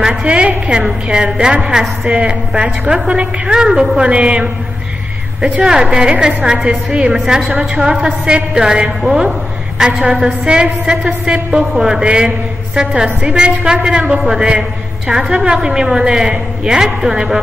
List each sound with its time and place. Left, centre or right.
0.0 s a woman's voice: centre